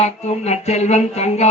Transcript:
நற்செல்வன் தங்கா.